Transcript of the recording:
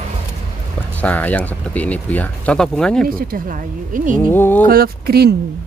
Wah, sayang seperti ini Bu ya. Contoh bunganya Bu. Ini sudah layu. Ini Golf Green.